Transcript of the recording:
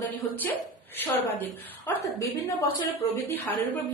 হচ্ছে সর্বাধিক। অর্থাৎ বিভিন্ন বছরের প্রবৃদ্ধি হারের উপর।